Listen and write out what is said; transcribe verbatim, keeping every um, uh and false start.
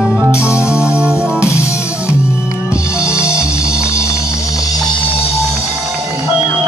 (no speech)